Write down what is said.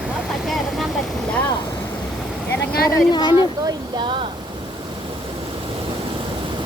പക്ഷെ ഇറങ്ങാൻ പറ്റില്ല, ഇറങ്ങാൻ ഒരു മാർഗവും ഇല്ല.